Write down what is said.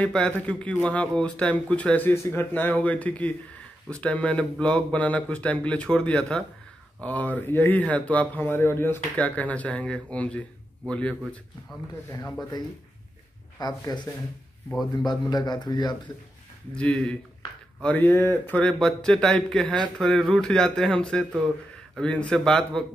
नहीं पाया था क्योंकि वहाँ उस टाइम कुछ ऐसी ऐसी घटनाएं हो गई थी कि उस टाइम मैंने ब्लॉग बनाना कुछ टाइम के लिए छोड़ दिया था। और यही है, तो आप हमारे ऑडियंस को क्या कहना चाहेंगे ओम जी, बोलिए कुछ। हम क्या कहें, आप बताइए, आप कैसे हैं? बहुत दिन बाद मुलाकात हुई है आपसे। जी, और ये थोड़े बच्चे टाइप के हैं, थोड़े रूठ जाते हैं हमसे, तो अभी इनसे बात।